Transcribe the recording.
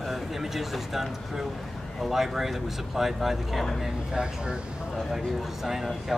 Of images is done through a library that was supplied by the camera manufacturer, Videodesign out of